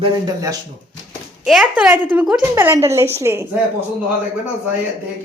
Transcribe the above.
ব্যালেন্টার আসলো। এত রাতে তুমি কঠিন ব্যালেন্ডার লেসলে। যাই পছন্দ হওয়া লাগবে না, যাই দেখে।